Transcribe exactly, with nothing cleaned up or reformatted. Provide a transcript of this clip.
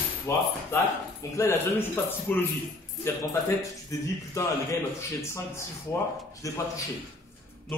Tu vois, tac. Donc là, il a déjà joué sur ta psychologie. C'est-à-dire que dans ta tête, tu t'es dit, putain, le gars, il m'a touché cinq six fois, je l'ai pas touché. Donc,